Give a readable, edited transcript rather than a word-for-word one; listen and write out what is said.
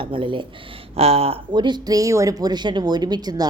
ഒരു സ്ത്രീയും ഒരു പുരുഷനും ഒരുമിച്ച്.